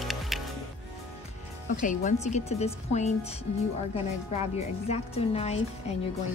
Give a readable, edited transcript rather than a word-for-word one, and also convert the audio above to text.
Okay, once you get to this point, you are gonna grab your X-Acto knife and you're going